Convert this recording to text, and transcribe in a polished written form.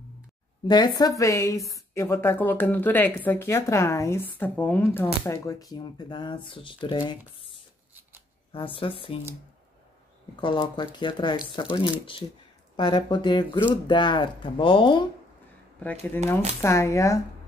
Dessa vez, eu vou estar colocando durex aqui atrás, tá bom? Então, eu pego aqui um pedaço de durex, faço assim, e coloco aqui atrás do sabonete para poder grudar, tá bom? Para que ele não saia.